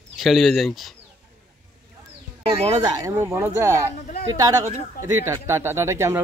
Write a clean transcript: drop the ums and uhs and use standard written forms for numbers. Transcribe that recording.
ଖେଳିବେ ଯାଇକି। ମୋ ଭଣଜା, ଏ ମୋ ଭଣଜା, ଟିକେ ଟାଟା କରିଦେଲୁ ଏତିକି, ଟାଟା ଟାଟା କ୍ୟାମେରା।